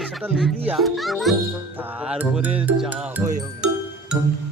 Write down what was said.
সেটা লেগিয়া তারপরে যা হয় হবে।